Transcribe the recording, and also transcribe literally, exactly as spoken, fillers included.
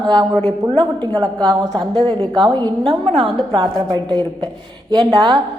அவங்களுடைய புள்ள குட்டிங்களுக்காகவும் சந்ததிகளுக்காகவும் இன்னமும் நான் வந்து பிரார்த்தனை பண்ணிகிட்டே இருப்பேன். ஏண்டா?